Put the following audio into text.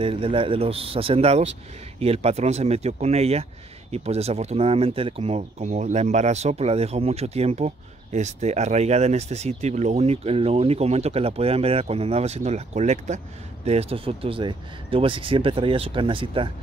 De los hacendados, y el patrón se metió con ella y pues desafortunadamente como la embarazó, pues la dejó mucho tiempo arraigada en este sitio, y en lo único momento que la podían ver era cuando andaba haciendo la colecta de estos frutos de uvas, y siempre traía su canacita.